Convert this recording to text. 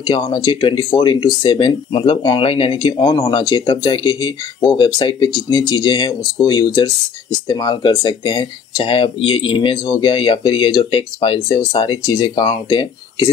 क्या होना चाहिए, 24/7 मतलब ऑनलाइन यानी कि ऑन होना चाहिए, तब जाके ही वो वेबसाइट पे जितनी चीज़ें हैं उसको यूजर्स इस्तेमाल कर सकते हैं। चाहे अब ये इमेज हो गया या फिर ये जो टेक्स्ट फाइल्स है, वो सारी चीज़ें कहाँ होते हैं, किसी।